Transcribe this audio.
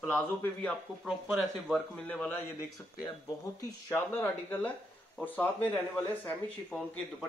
Palazzo पे भी आपको प्रॉपर ऐसे वर्क मिलने वाला है, ये देख सकते हैं। बहुत ही शानदार आर्टिकल है और साथ में रहने वाले हैं सेमी शिफॉन के दुपट्टे।